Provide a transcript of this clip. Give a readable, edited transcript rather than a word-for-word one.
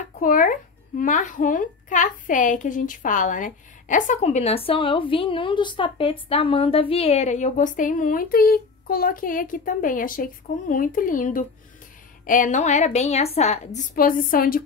A cor marrom café, que a gente fala, né? Essa combinação eu vi num dos tapetes da Amanda Vieira e eu gostei muito e coloquei aqui também. Achei que ficou muito lindo. É, não era bem essa disposição de